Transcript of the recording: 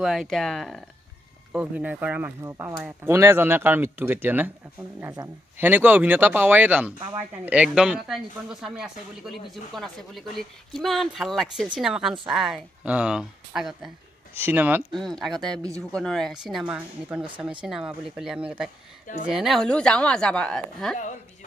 এতিয়া অভিনয় কৰা মানুহ পাৱাই এটা। কোনে জানে কাৰ মৃত্যু কেতিয়া নে? কোনো নাজানে। সেনেকুৱা অভিনেতা পাৱাই টান। পাৱাই টান। একদম। আগতে নিপন গোস্বামী আছে বুলি ক'লি, বিজু ফুকন আছে বুলি ক'লি কিমান ভাল লাগছিল চিনেমাখন চাই। আগতে। চিনেমাত। আগতে বিজু ফুকনৰ চিনেমা, নিপন গোস্বামীৰ চিনেমা বুলি ক'লে আমি গোটেই যেনে হ'লেও যাওঁ আৰু যাবা হা।